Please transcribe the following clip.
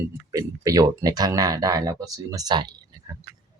เป็นประโยชน์ในข้างหน้าได้แล้วก็ซื้อมาใส่นะครับ